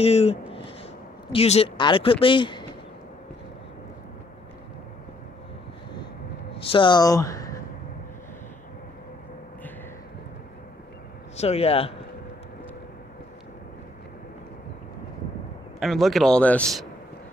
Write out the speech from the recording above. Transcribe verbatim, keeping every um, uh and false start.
To use it adequately. So, so yeah. I mean, look at all this.